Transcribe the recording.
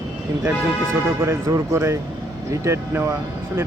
কিন্তু একজনকে ছোট করে জোর করে রিটায়ার্ড নেওয়া আসলে।